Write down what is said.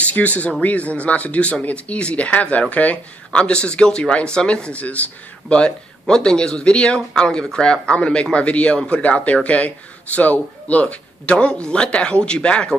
Excuses and reasons not to do something. It's easy to have that, okay? I'm just as guilty, right, in some instances. But one thing is with video, I don't give a crap. I'm going to make my video and put it out there, okay? So, look, don't let that hold you back,